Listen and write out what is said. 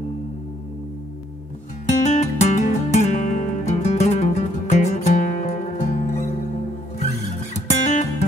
(no speech)